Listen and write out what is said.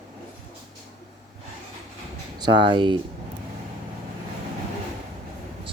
Sai.